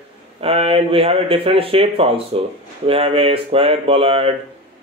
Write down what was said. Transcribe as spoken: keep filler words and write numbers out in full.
And we have a different shape also. We have a square bollard.